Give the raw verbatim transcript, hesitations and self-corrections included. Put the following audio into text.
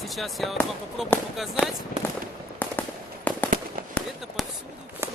Сейчас я вот вам попробую показать. Это повсюду все.